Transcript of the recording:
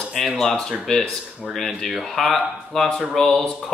And lobster bisque. We're gonna do hot lobster rolls,